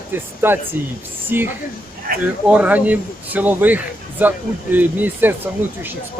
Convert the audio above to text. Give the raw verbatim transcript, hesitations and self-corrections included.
Атестації всіх е, органів силових за у- е, Міністерства внутрішніх справ.